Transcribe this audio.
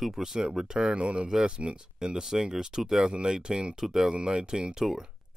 2% return on investments in the singer's 2018-2019 tour.